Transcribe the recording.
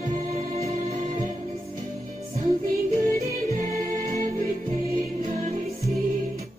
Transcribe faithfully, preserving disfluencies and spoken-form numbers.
Something good in everything I see.